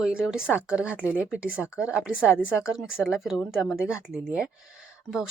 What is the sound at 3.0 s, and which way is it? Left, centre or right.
Speech, centre.